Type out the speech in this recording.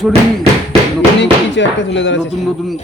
Unique কিছু একটা তুলে ধরার নতুন নতুন।